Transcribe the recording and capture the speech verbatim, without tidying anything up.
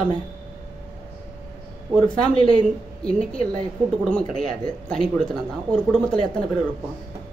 ஒரு ஃபேமிலியில் இன்றைக்கி இல்லை, கூட்டு குடும்பம் கிடையாது, தனி குடித்தனம் தான். ஒரு குடும்பத்தில் எத்தனை பேர் இருப்போம்?